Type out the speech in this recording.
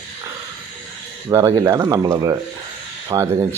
വിറകിലാണ് നമ്മളത് പാചകം.